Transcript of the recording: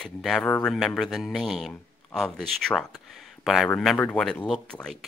Could never remember the name of this truck, but I remembered what it looked like.